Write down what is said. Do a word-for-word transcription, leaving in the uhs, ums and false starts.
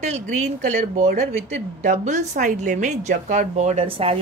Green colour border with double சைட்லேயுமே jacquard border. Sorry.